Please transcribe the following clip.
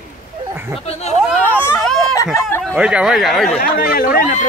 Oiga, oiga, oiga.